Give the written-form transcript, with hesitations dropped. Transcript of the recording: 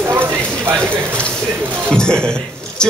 네.